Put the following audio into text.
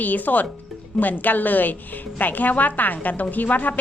สีสดเหมือนกันเลย แต่แค่ว่าต่างกันตรงที่ว่าถ้า